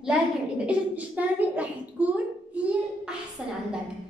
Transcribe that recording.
لكن إذا اجت شيء ثاني رح تكون هي الأحسن عندك.